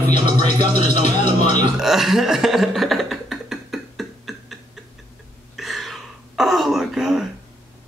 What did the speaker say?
If we ever break up, there's no alimony. Oh my God.